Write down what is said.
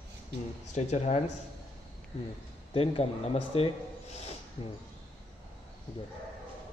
Stretch your hands. Then come. Namaste. Good.